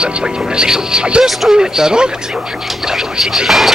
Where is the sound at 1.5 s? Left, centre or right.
Right.